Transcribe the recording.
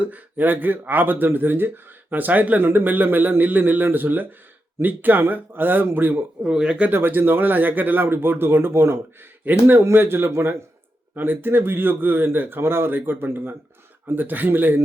எனக்கு ஆபத்துன்னு தெரிஞ்சு நான் சைட்டில் நின்று மெல்ல மெல்ல நில்லு நில்லுன்னு சொல்ல நிற்காமல், அதாவது இப்படி எக்கட்டை வச்சுருந்தவங்கள நான் எக்கட்டெல்லாம் அப்படி போட்டு கொண்டு போனவங்க. என்ன உண்மையாக சொல்ல போனேன், நான் எத்தனை வீடியோக்கு என் கேமராவை ரெக்கார்ட் பண்ணுறேன் நான் அந்த டைமில்.